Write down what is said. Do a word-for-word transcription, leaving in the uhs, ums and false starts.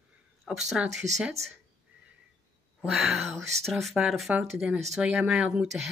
Op straat gezet. Wauw, strafbare fouten, Dennis. Terwijl jij mij had moeten